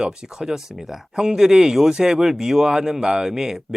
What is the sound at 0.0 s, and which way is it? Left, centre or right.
Speech, centre.